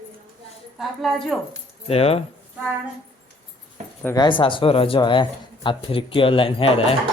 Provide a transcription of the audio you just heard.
તાપ લાગ્યો. એવું. તાણ. તો ગાઈસ, આસો રજો હે, આ ફિરકીઓ લઈને હે રે.